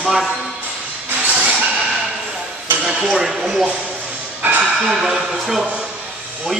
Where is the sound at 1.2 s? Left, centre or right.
Right.